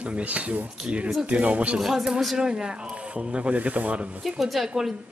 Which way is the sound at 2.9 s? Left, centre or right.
Right.